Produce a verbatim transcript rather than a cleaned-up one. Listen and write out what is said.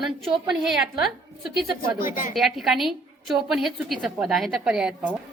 म्हणून चोपन्न हे यातलं चुकीचं पद होतं. या ठिकाणी चोपन्न हे चुकीचं पद आहे. तर पर्यायात पाहू.